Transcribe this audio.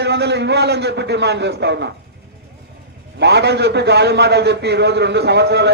500 ఇవ్వాలని చెప్పి డిమాండ్ చేస్తా ఉన్నా. మాటలు చెప్పి, గాలి మాటలు చెప్పి ఈ రోజు 2 సంవత్సరాలు.